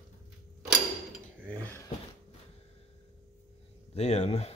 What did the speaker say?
Okay. Then